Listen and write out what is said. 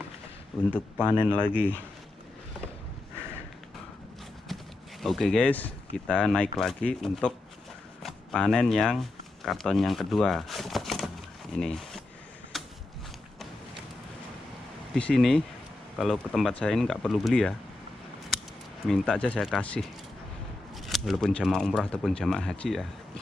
Untuk panen lagi. Oke guys, kita naik lagi untuk panen yang karton yang kedua. Ini di sini kalau ke tempat saya ini nggak perlu beli ya, minta aja saya kasih, walaupun jamaah umrah ataupun jamaah haji ya.